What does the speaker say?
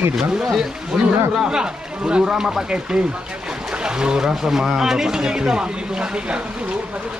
Gitu kan? Lurah. Lurah sama Pak Kepri. Lurah sama Bapak Kepri.